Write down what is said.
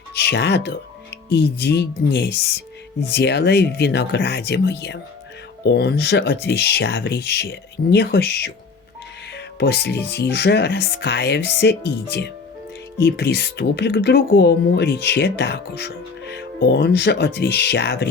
Чадо, иди днесь, делай в винограде моем. Он же, отвещав, рече: Не хощу. Последи же, раскаявся, иде. И приступль к другому, рече такоже. Он же, отвещав,